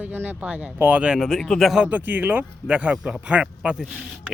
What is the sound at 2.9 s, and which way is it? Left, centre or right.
Speech, centre.